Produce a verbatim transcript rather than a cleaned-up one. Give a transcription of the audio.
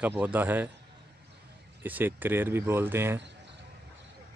का पौधा है, इसे करेर भी बोलते हैं।